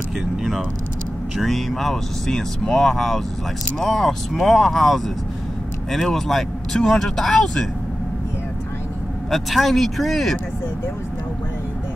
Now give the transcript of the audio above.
And you know, dream. I was just seeing small houses, like small, small houses, and it was like 200,000. Yeah, tiny. A tiny crib. Like I said, there was no way that.